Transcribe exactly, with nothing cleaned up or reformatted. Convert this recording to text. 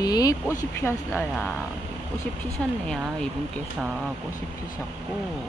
이 꽃이 피었어요. 꽃이 피셨네요. 이분께서 꽃이 피셨고.